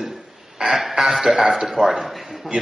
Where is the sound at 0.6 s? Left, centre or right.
Centre.